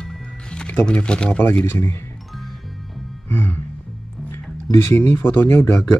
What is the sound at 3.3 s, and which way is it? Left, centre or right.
Music, left.